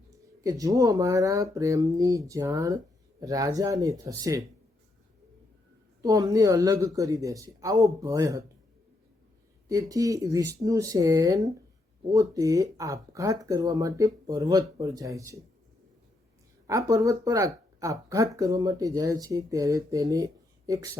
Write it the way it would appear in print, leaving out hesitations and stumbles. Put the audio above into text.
કે જો અમારા પ્રેમની જાણ રાજાને થશે તો અમને અલગ કરી દેશે, આવો ભય હતો. તેથી વિષ્ણુસેન પોતે આપઘાત કરવા માટે પર્વત પર જાય છે. આ પર્વત પર આપઘાત કરવા માટે જાય છે ત્યારે તેને એક